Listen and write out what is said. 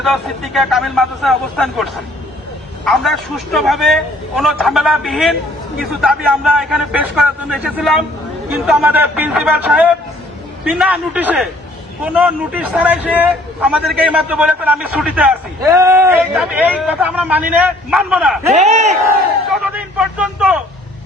সিদ্দিকা কামিল মাদ্রাসায় অবস্থান করছি। আমরা সুষ্ঠুভাবে কোনো ঝামেলাবিহীন কিছু দাবি আমরা এখানে পেশ করার জন্য এসেছিলাম, কিন্তু আমাদের প্রিন্সিপাল সাহেব বিনা নোটিশে, কোনো নোটিশ ছাড়াই সে আমাদেরকে এইমাত্র বলেছেন আমি ছুটিতে আছি। এই কথা আমরা মানি না, মানব না। যতদিন পর্যন্ত।